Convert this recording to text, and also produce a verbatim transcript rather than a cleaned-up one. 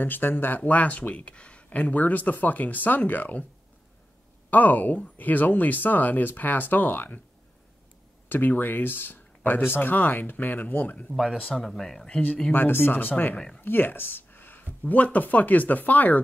Mentioned that last week. And where does the fucking son go? Oh, his only son is passed on to be raised by, this By the son- kind man and woman. By the Son of Man. He, he will be the By the Son, of Man. Son of Man. Yes. What the fuck is the fire?